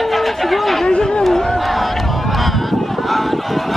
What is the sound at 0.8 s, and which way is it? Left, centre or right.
Chatter, left.